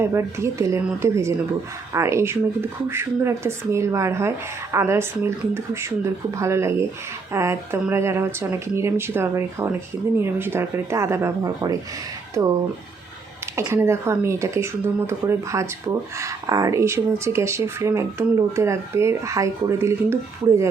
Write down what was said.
এবার দিয়ে তেলের মধ্যে ভেজে নেবো। আর এই সময় কিন্তু খুব সুন্দর একটা স্মেল বার হয়, আদার স্মেল কিন্তু খুব সুন্দর, খুব ভালো লাগে। তোমরা যারা হচ্ছে অনেকে নিরামিষই তরকারি খাও, অনেকে কিন্তু নিরামিষই তরকারিতে আদা ব্যবহার করে। তো এখানে দেখো আমি এটাকে সুন্দর মতো করে ভাজবো। আর এই সময় হচ্ছে গ্যাসের ফ্লেম একদম লোতে রাখবে, হাই করে দিলে কিন্তু পুড়ে যাবে।